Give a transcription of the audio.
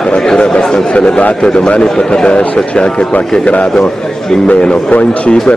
Temperature abbastanza elevate, domani potrebbe esserci anche qualche grado in meno. Può incidere?